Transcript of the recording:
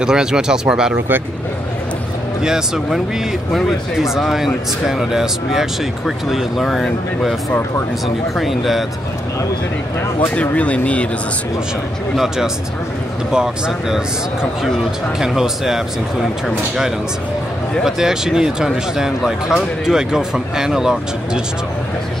Lorenz, you want to tell us more about it real quick? Yeah, so when we designed SCANODES, we actually quickly learned with our partners in Ukraine that what they really need is a solution, not just the box that does compute, can host apps, including terminal guidance. But they actually needed to understand, like, how do I go from analog to digital?